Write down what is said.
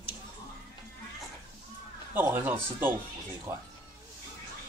那我很少吃豆腐这一块。